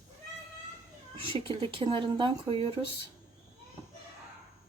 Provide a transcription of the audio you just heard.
Şu şekilde kenarından koyuyoruz.